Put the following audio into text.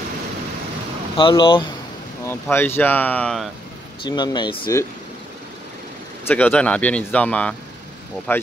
Hello，我拍一下金门美食，这个在哪边你知道吗？我拍。